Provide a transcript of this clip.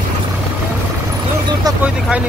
दूर दूर तक कोई दिखाई नहीं।